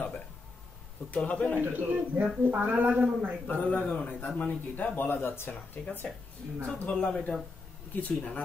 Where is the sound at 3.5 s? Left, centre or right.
Left.